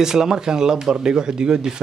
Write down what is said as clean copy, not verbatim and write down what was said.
Islamarkaana la bardhigo xidigo.